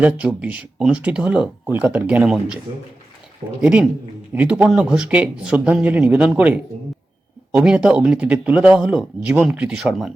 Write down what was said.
2024 অনুষ্ঠিত হল কলকাতার জ্ঞানমঞ্চে। এদিন ঋতুপর্ণ ঘোষকে শ্রদ্ধাঞ্জলি নিবেদন করে অভিনেতা অভিনেত্রীদের তুলে দেওয়া হলো জীবনকৃতি সম্মান।